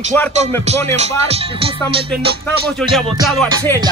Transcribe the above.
Cuartos me ponen bar y justamente en octavos yo ya he botado a Chela.